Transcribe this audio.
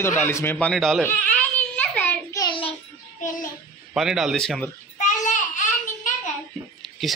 तो डाल इसमें पानी डाल, पानी डाल दे इसके अंदर। किस?